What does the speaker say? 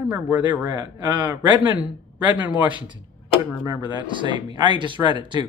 Remember where they were at. Redmond, Washington. I couldn't remember that to save me. I just read it too.